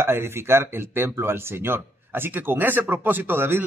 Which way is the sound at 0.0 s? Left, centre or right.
Right.